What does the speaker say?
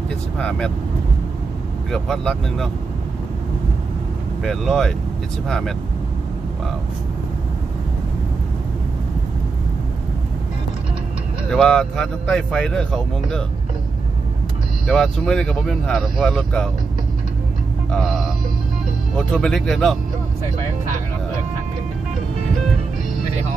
875 ແມັດ ເກືອບຮອດຫຼັກໜຶ່ງເນາະ 875 ແມັດ. ວ້າວ ແຕ່ວ່າທ່ານຕ້ອງໄຕ້ໄຟເດີ ເຂົ້າອຸໂມງເດີ. ແຕ່ວ່າຊຸມື້ນີ້ກໍບໍ່ມີບັນຫາດອກ ເພາະວ່າລົດກໍໂອໂຕເມຕິກເດ້ເນາະ. ໃສ່ໄຟຂ້າງໆ ເນາະ ເປີດຂ້າງ ໄມ່ໄດ້ເຮົ